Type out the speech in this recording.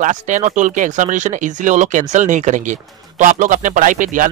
Class 10 और 12 के examination easily वो लोग कैंसिल नहीं करेंगे। तो आप लोग अपने पढ़ाई पे ध्यान।